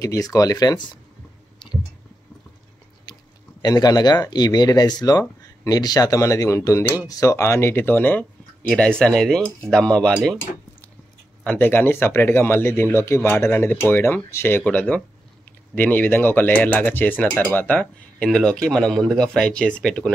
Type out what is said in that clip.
తీసుకోవాలి ఫ్రెండ్స్. ఎందుకనగా ఈ వేడి రైస్లో నీటి శాతం అనేది ఉంటుంది. సో ఆ నీటితోనే ఈ రైస్ అనేది దమ్ అవ్వాలి, అంతేకాని సపరేట్గా మళ్ళీ దీనిలోకి వాటర్ అనేది పోయడం చేయకూడదు. దీన్ని ఈ విధంగా ఒక లేయర్ లాగా చేసిన తర్వాత ఇందులోకి మనం ముందుగా ఫ్రై చేసి పెట్టుకున్న